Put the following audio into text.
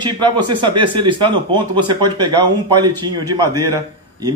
E para você saber se ele está no ponto, você pode pegar um palitinho de madeira e